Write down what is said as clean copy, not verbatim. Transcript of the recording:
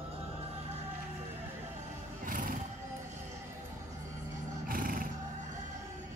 (no speech)